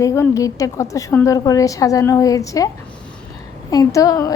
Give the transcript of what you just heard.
দেখুন গেটটা কত সুন্দর করে সাজানো হয়েছে। এই তো।